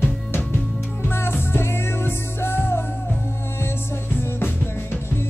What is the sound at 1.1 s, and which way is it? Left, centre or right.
Music, left.